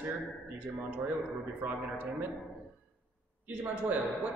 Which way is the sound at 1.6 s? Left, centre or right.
Right.